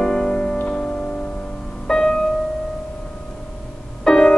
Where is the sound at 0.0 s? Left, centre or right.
Centre.